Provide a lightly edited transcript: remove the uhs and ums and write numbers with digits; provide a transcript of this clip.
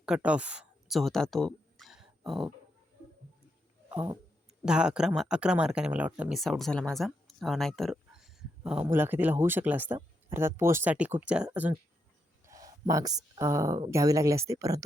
Cut off जो होता तो 10-11 मार्काने मला वाटतं मिस आऊट झाला माझा. नाहीतर मुलाखतीला होऊ शकलं असतं. अर्थात पोस्टसाठी खूप अजून मार्क्स घ्यावे लागले असते, परंतु.